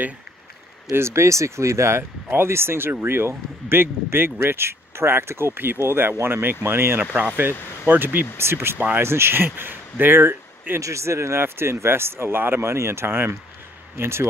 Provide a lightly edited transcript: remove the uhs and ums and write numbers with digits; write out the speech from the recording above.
Is basically that all these things are real. Big, big, rich, practical people that want to make money and a profit or to be super spies and shit. They're interested enough to invest a lot of money and time into